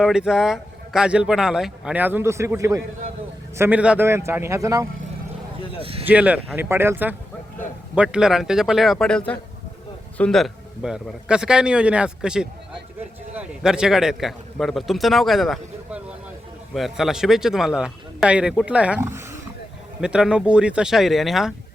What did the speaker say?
वाडीचा काजल पण आलाय. आणि अजून दुसरी कुठली बैल? समीर जाधव यांचा. आणि ह्याचं नाव जेलर. आणि पड्यालचा बटलर. आणि त्याच्या पड्यालचा सुंदर. बरं बरं, कसं काय नियोजन आहे आज? कशी घरच्या गाड्या आहेत का? बरं बरं, तुमचं नाव काय दादा? बरं, चला, शुभेच्छा तुम्हाला दादा. शाहीर आहे, कुठला आहे हा? मित्रांनो, बोरीचा शाहीर आहे. आणि हा?